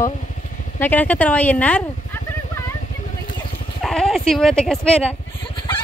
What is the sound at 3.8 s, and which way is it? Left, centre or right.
Speech, centre.